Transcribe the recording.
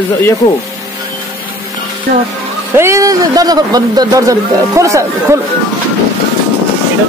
ইয়ে কো, এই দরজা খোল, দরজা খোল, খোল।